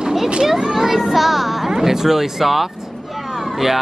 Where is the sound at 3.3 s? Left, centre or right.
Centre.